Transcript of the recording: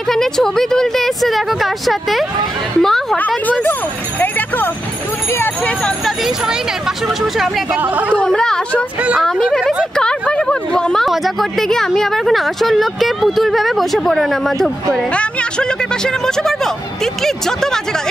এখানে ছবি তুলতে এসছে দেখো কার সাথে। মা হঠাৎ বলছে, এই দেখো টুনটি আছে, চন্দ্রাদি, সবাই নেই পাশে বসে বসে আমরা এক এক তোমরা আসো। আমি ভেবেছি কার পাশে মা মজা করতে গিয়ে আমি আবার এখন আসল লোককে পুতুল ভেবে বসে পড়ো না মা ধূপ করে। হ্যাঁ, আমি আসল লোকের পাশে বসে পড়বো। তিতলি যত বাজে।